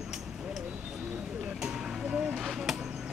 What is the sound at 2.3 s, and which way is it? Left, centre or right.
Chop, centre.